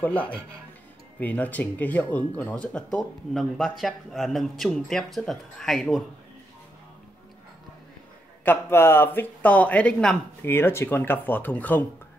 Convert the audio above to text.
Có lợi vì nó chỉnh cái hiệu ứng của nó rất là tốt, nâng bát chắc, nâng trung tép rất là hay luôn. Cặp Victor SX5 thì nó chỉ còn cặp vỏ thùng không.